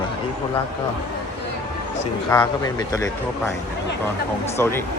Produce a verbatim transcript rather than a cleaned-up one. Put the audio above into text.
อีโคลักก็ สินค้าก็เป็นเบ็ดเตล็ดทั่วไปนะครับก็ของโซนี่